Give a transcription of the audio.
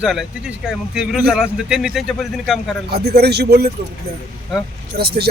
झालाय त्याच्याशी काय? मग ते विरोध झाला असेल तर त्यांनी त्यांच्या पद्धतीने काम करायला. अधिकाऱ्यांशी बोललेत का कुठल्या हा? रस्त्याच्या?